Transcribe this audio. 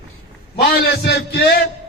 Maalesef ki.